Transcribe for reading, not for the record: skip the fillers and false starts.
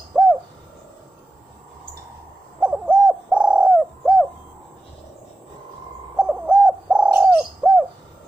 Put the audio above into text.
(no speech)